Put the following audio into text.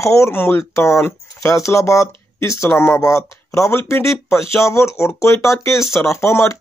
लाहौर, मुल्तान, फैसलाबाद, इस्लामाबाद, रावलपिंडी, पेशावर और क्वेटा के सराफा।